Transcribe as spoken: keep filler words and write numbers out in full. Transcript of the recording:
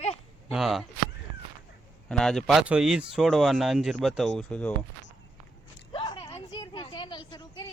હા, અને આજે પાછો ઈ જ છોડવાના અંજીર બતાવું છું, જો. આપણે અંજીરથી ચેનલ શરૂ કરી.